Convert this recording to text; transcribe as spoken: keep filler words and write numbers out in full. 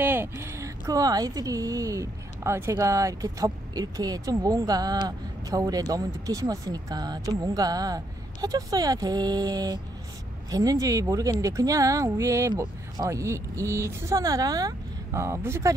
그 아이들이 어 제가 이렇게 덮 이렇게 좀 뭔가 겨울에 너무 늦게 심었으니까 좀 뭔가 해줬어야 돼 됐는지 모르겠는데, 그냥 위에 뭐, 어, 이, 이 수선화랑 어, 무스카리.